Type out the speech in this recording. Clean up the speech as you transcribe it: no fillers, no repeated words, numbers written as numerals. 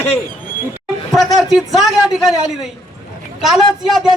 आहे. प्रकारची जाग या ठिकाणी आली नाही. कालच या.